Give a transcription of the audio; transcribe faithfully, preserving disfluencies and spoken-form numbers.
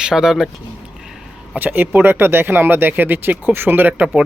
সাধারণ। আচ্ছা, এই প্রোডাক্টটা দেখেন, আমরা দেখে দিচ্ছি, খুব সুন্দর একটা।